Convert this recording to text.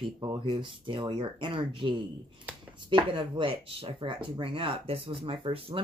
People who steal your energy. Speaking of which, I forgot to bring up, this was my first.